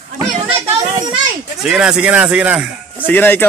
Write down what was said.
Uy, munay, tao na munay. Sige na, sige na, sige na. Sige na, ikaw.